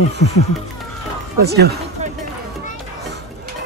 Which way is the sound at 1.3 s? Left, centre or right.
Right.